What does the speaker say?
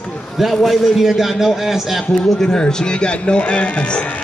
That white lady ain't got no ass, Apple. Look at her. She ain't got no ass.